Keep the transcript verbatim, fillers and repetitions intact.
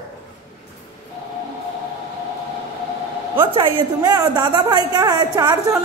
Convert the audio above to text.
वो चाहिए तुम्हें? और दादा भाई का है, चार जन।